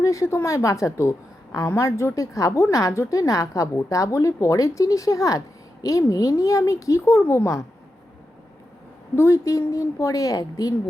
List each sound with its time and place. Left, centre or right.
0.0 s a woman's voice: left
9.1 s a woman's voice: left